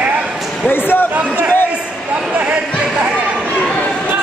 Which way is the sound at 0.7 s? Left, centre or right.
Left.